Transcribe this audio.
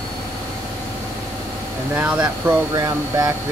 And now that program back